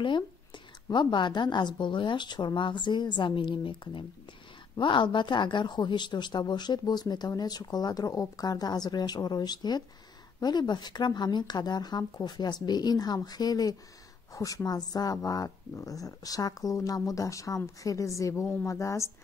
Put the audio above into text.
Ва баъдан аз болояш чормағзи заминӣ мекунем. Ва албатта, агар хоҳиш дошта бошед, боз метавонед шоколадро об карда аз рӯяш ороиш диҳед, вале ба фикрам, ҳамин қадар ҳам кофӣ аст. Бе ин ҳам хеле хушмазза ва шаклу намудаш ҳам хеле зебо омадааст.